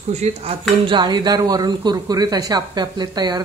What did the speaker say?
खुशीत आतून जाळीदार वरून कुरकुरीत असे आप्पे आपले तयार.